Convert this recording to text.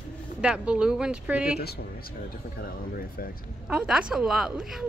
That blue one's pretty. Look at this one. It's got a different kind of ombre effect. Oh, that's a lot. Look how